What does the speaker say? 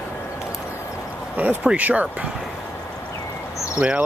Well, that's pretty sharp. I mean, I